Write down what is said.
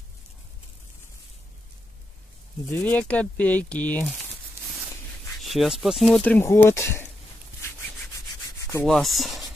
2 копейки. Сейчас посмотрим год. Класс.